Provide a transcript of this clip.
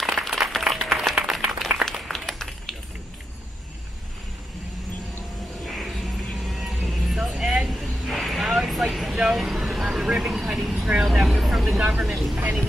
So Ed, I always like to joke on the ribbon cutting trail that we're from the government, we can't even